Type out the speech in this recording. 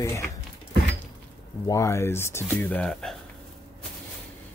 Wise to do that.